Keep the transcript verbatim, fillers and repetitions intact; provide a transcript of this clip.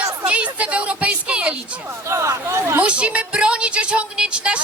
Miejsce w europejskiej elicie. Musimy bronić osiągnięć naszych.